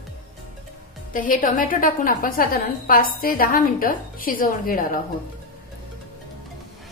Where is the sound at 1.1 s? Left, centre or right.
Left.